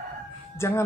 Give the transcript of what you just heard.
Jangan.